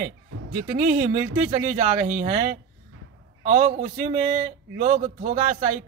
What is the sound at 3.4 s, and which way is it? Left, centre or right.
Speech, right.